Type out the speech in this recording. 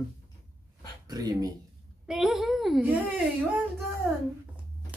Primi. Yay, well done.